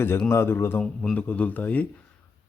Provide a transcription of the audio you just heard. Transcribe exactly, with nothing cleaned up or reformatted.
జగన్నాథుడి రథం ముందు కదులుతాయి.